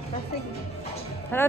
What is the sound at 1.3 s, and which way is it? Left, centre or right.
Speech, centre.